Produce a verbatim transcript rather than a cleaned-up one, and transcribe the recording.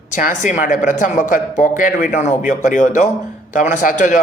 છ્યાસી માટે પ્રથમ વખત પોકેટ વીટોનો ઉપયોગ કર્યો હતો? તો આપણો સાચો જવાબ.